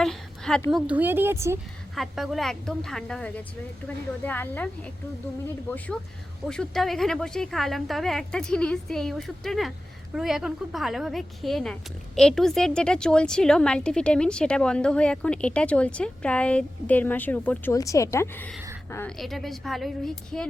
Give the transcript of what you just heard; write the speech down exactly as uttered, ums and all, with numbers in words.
হাত মুখ ধুয়ে দিয়েছি, হাত পাগুলো একদম ঠান্ডা হয়ে গেছিলো, একটুখানি রোদে আনলাম, একটু দু মিনিট বসুক। ওষুধটাও এখানে বসেই খাওয়ালাম। তবে একটা জিনিস যে এই ওষুধটা না রুই এখন খুব ভালোভাবে খেয়ে নেয়। এ টু জেড যেটা চলছিল মাল্টিভিটামিন, সেটা বন্ধ হয়ে এখন এটা চলছে, প্রায় দেড় মাসের উপর চলছে এটা। এটা বেশ ভালোই রুহি খেয়ে।